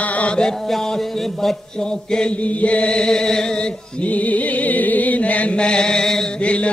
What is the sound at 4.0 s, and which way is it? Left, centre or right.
Music, left.